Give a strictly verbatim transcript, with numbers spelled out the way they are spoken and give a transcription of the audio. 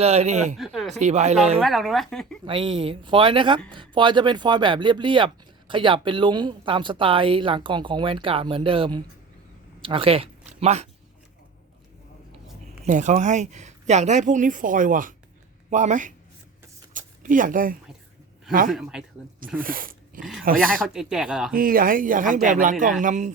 เลยนี่สี่ใบเลย ลองดูไหมลองดูไหม นี่ฟอยล์นะครับ ฟอยล์จะเป็นฟอยล์แบบเรียบๆ ขยับเป็นลุ้งตามสไตล์หลังกล่องของแวนการ์ดเหมือนเดิม โอเค มา เนี่ยเขาให้อยากได้พวกนี้ฟอยล์ว่ะ ว่าไหม พี่อยากได้ ฮะ ไม่ turn เขาอยากให้เขาแจกเหรอ อืมอยากให้อยากให้แบบหลังกล่องทำ